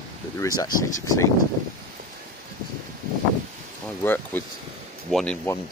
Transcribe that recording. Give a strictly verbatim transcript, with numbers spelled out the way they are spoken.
that there is actually to clean. I work with one in one.